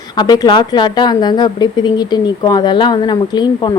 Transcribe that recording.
அப்படியே கிளாட் கிளாட்டாக அங்கங்கே அப்படியே பிதுங்கிட்டு நிற்கும். அதெல்லாம் வந்து நம்ம க்ளீன் பண்ணோம்.